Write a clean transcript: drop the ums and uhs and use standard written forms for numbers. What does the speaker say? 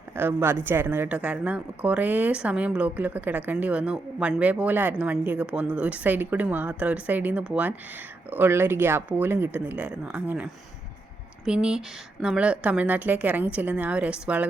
ബാധിച്ചായിരുന്നു കേട്ടോ. കാരണം കുറേ സമയം ബ്ലോക്കിലൊക്കെ കിടക്കേണ്ടി വന്നു. വൺ വേ പോലായിരുന്നു വണ്ടിയൊക്കെ പോകുന്നത്. ഒരു സൈഡിൽ കൂടി മാത്രം, ഒരു സൈഡിൽ നിന്ന് പോകാൻ ഉള്ളൊരു ഗ്യാപ്പ് പോലും കിട്ടുന്നില്ലായിരുന്നു. അങ്ങനെ പിന്നെ നമ്മൾ തമിഴ്നാട്ടിലേക്ക് ഇറങ്ങി ചെല്ലുന്ന ആ ഒരു എസ് വളവിൽ.